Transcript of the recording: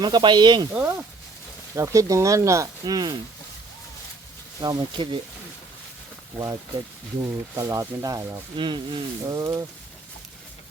มันก็ไปเอง เออ เราคิดอย่างนั้นน่ะ อืม เราไม่คิดว่าจะอยู่ตลอดไม่ได้หรอก อืมอืม เออ